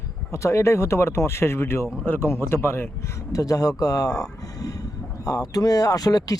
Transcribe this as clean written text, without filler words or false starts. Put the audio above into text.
আচ্ছা, এটাই হতে পারে তোমার শেষ ভিডিও, এরকম হতে পারে। তো যাই হোক, তুমি আসলে কি